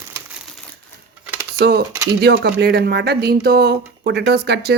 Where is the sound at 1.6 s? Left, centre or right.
Right.